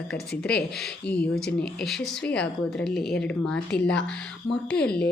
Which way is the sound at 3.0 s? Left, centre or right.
Left.